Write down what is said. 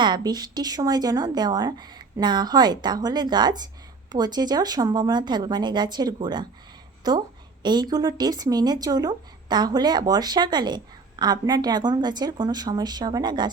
হ্যাঁ, বৃষ্টির সময় যেন দেওয়া না হয়, তাহলে গাছ পচে যাওয়ার সম্ভাবনা থাকবে, মানে গাছের গোড়া। তো এইগুলো টিপস মেনে চলুন, তাহলে বর্ষাকালে আপনার ড্রাগন গাছের কোনো সমস্যা হবে না, গাছ।